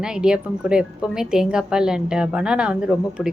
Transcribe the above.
இடியாப்பம் கூட எப்போவுமே தேங்காய் பால் அண்ட் பனானா வந்து ரொம்ப பிடிக்கும்.